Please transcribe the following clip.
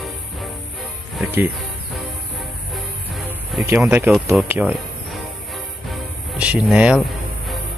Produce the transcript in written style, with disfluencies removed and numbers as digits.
Aqui. E aqui onde é que eu tô aqui, ó. De chinelo.